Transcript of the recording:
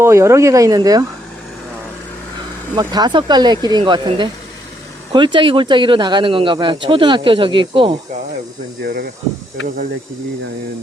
여러 개가 있는데요. 막 다섯 갈래 길인 것 같은데. 골짜기 골짜기로 나가는 건가 봐요. 초등학교 저기 있고. 그러니까 여기서 이제 여러 갈래 길이 나는데.